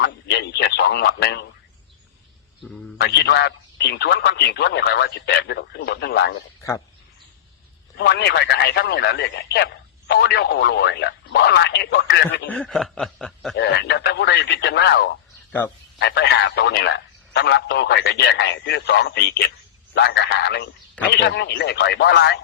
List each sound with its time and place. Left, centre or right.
0.0 s radio: left
3.0 s a man's voice: left
6.6 s speech: centre
7.9 s a man's voice: left
12.5 s snicker: centre
13.6 s a man's voice: left